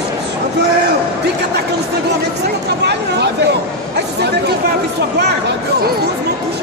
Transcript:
Rafael! Fica atacando o estrangulamento, você tá trabalhando, velho. Aí se você vê que ele vai abrir sua guarda, as duas mãos puxa.